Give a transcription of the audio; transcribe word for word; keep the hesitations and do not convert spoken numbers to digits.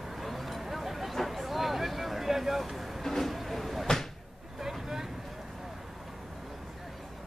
Good move, Diego.